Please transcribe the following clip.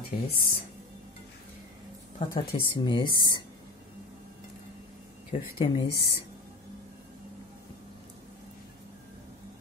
Patatesimiz, köftemiz.